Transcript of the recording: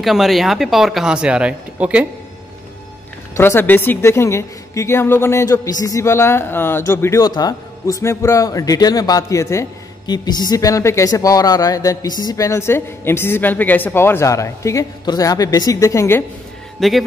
हमारे यहाँ पे पावर कहाँ से आ रहा है। ओके, थोड़ा सा बेसिक देखेंगे, क्योंकि हम लोगों ने जो पीसीसी वाला जो वीडियो था उसमें पूरा डिटेल में बात किए थे कि पीसीसी पैनल पे कैसे पावर आ रहा है, then PCC panel से एमसीसी पैनल पे कैसे पावर जा रहा है। ठीक है, थोड़ा सा यहाँ पे बेसिक देखेंगे। देखिए।